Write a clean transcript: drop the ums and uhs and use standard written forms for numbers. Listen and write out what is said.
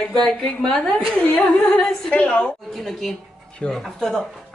My Greek mother. Hello. Εκείνο εκεί. Ποιο; Αυτό εδώ.